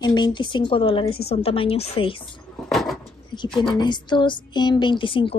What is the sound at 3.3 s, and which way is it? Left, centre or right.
A woman's voice, centre.